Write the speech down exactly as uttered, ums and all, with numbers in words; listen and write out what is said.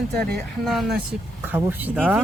짜리 하나하나씩 가봅시다.